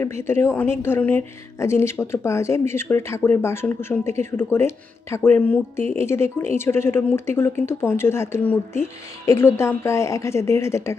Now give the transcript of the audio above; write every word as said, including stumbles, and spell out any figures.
ভেতরেও অনেক ধরনের জিনিসপত্র পাওয়া যায়, বিশেষ করে ঠাকুরের বাসন কোসন থেকে শুরু করে ঠাকুরের মূর্তি। এই যে দেখুন, এই ছোট ছোট মূর্তিগুলো কিন্তু পঞ্চধাতুর মূর্তি। এগুলোর দাম প্রায় এক হাজার দেড় হাজার টাকা।